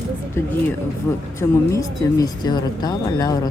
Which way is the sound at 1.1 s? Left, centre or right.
Centre.